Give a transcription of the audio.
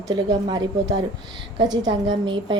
మారిపోతారు. ఖచ్చితంగా మీపై.